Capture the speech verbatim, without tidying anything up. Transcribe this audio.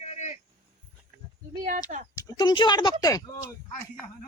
तुम्ही या आता. तुमची वाट बघतोय.